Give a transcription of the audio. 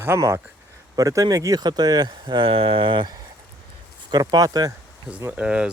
Гамак. Перед тим, як їхати в Карпати.